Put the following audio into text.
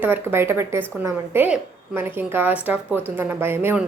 వరకు బయట పెట్టేసుకున్నామంటే మనకి ఇంకా స్టఫ్ పోతుందన్న భయమే ఉండదు.